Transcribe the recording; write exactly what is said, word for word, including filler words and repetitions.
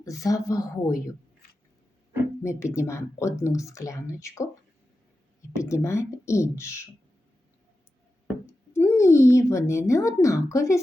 За вагою. Ми піднімаємо одну скляночку і піднімаємо іншу. Ні, вони не однакові.